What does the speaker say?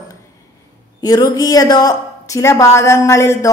ഇറുകിയതോ ചില ഭാഗങ്ങളിൽ.